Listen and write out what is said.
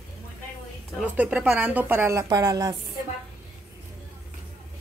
Lo estoy preparando para las.